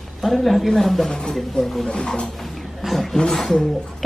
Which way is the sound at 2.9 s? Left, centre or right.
Centre.